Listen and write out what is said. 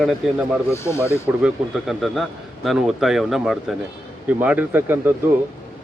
ಗಣತಿಯನ್ನು ಮಾಡಬೇಕು, ಮಾಡಿ ಕೊಡಬೇಕು ಅಂತಕ್ಕಂಥದ್ದನ್ನ ನಾನು ಒತ್ತಾಯವನ್ನು ಮಾಡ್ತೇನೆ. ಈ ಮಾಡಿರ್ತಕ್ಕಂಥದ್ದು.